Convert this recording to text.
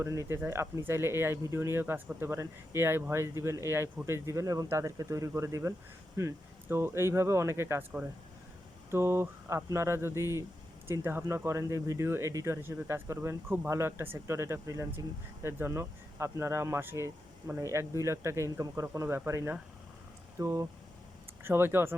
নিতে চায়। আপনি চাইলে এআই ভিডিও নিয়েও কাজ করতে পারেন, এআই ভয়েস দিবেন, এআই ফুটেজ দিবেন এবং তাদেরকে তৈরি করে দিবেন। তো এইভাবে অনেকে কাজ করে। তো আপনারা যদি চিন্তাভাবনা করেন যে ভিডিও এডিটর হিসেবে কাজ করবেন, খুব ভালো একটা সেক্টর এটা ফ্রিল্যান্সিং এর জন্য। আপনারা মাসে মানে 1-2 লাখ টাকা ইনকাম করা কোনো ব্যাপারই না। তো সবাইকে অসংখ্য।